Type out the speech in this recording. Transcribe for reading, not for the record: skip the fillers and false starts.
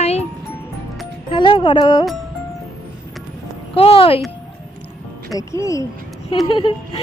Hello করো। কই দেখি।